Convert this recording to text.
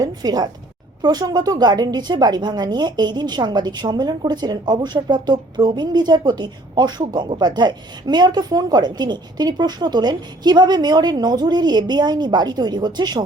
ফিরহাদ। প্রসঙ্গত, গার্ডেন রিচে বাড়ি ভাঙা নিয়ে এই দিন সাংবাদিক সম্মেলন করেছিলেন অবসরপ্রাপ্ত প্রবীণ বিচারপতি অশোক গঙ্গোপাধ্যায়। মেয়রকে ফোন করেন তিনি। প্রশ্ন তোলেন, কিভাবে মেয়রের নজর এড়িয়ে বেআইনি বাড়ি তৈরি হচ্ছে।